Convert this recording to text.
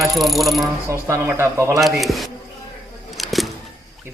ಶಿವ ಮೂಲ ಸಂಸ್ಥಾನ ಮಠ ಬಬಲಾದಿ.